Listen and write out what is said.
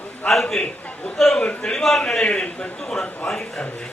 அதுக்கு உத்தரவுகள் தெளிவான நிலைகளில் பெற்று உனக்கு வாங்கி தருவேன்.